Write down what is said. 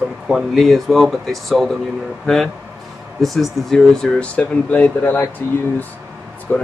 From Quan Li as well, but they sold on Unirepair. This is the 007 blade that I like to use. It's got